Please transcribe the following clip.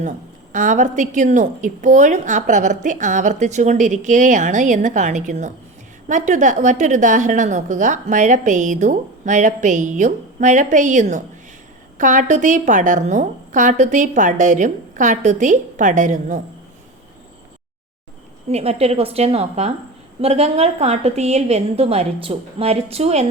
ആവർത്തിക്കുന്നു, ഇപ്പോഴും ആ പ്രവൃത്തി ആവർത്തിച്ചു കൊണ്ടിരിക്കുകയാണ് എന്ന് കാണിക്കുന്നു. മറ്റൊരു ഉദാഹരണം നോക്കുക. മഴ പെയ്തു, മഴ പെയ്യും, മഴ പെയ്യുന്നു. കാട്ടുതീ പടർന്നു, കാട്ടുതീ പടരും, കാട്ടുതീ പടരുന്നു. ഇനി മറ്റൊരു ക്വസ്റ്റ്യൻ നോക്കാം. മൃഗങ്ങൾ കാട്ടുതീയിൽ വെന്തു മരിച്ചു. മരിച്ചു.